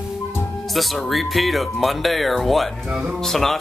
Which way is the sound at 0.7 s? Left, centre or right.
Centre.